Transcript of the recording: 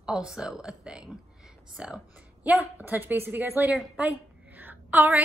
Also a thing. So yeah, I'll touch base with you guys later. Bye. All right.